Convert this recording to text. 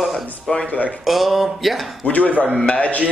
at this point? Like, Yeah. Would you ever imagine?